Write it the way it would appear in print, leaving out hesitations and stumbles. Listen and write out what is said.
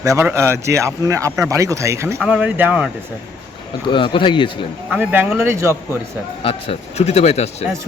ব্যাপার যে আপনার বাড়ি কোথায় এখানে? আমার বাড়ি দেওয়ানহাটে স্যার। কোথায় গিয়েছিলেন? আমি ব্যাঙ্গালোরেই জব করি স্যার। আচ্ছা, ছুটিতে বাড়িতে আসছে? হ্যাঁ।